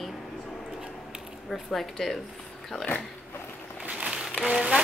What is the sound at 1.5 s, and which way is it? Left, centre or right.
Speech, centre.